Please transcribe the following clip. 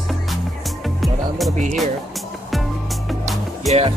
But I'm gonna be here. Yeah.